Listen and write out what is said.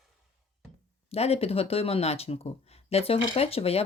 Далі підготуємо начинку. Для цього печива я